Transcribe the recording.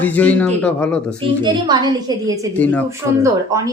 সৃজয় নামটা ভালো তো, তিনটেরই মানে লিখে দিয়েছে দিদি, খুব সুন্দর।